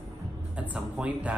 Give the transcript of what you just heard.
At some point that